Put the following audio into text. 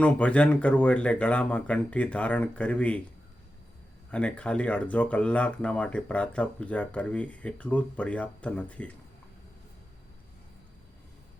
ભજન કરવું એટલે ગળામાં કંઠી ધારણ કરવી અને ખાલી અડધો કલાકના માટે પ્રાતઃ પૂજા કરવી એટલું જ પર્યાપ્ત નથી.